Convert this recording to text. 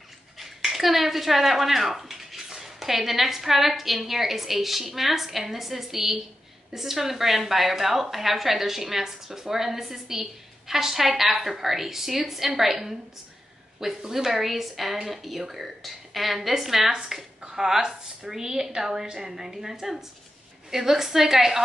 Gonna have to try that one out. Okay, the next product in here is a sheet mask, and this is from the brand Biobelle. I have tried their sheet masks before, and this is the hashtag After Party Soothes and Brightens with blueberries and yogurt. And this mask costs $3.99. It looks like I